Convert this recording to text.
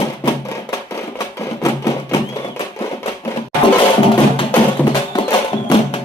(no speech)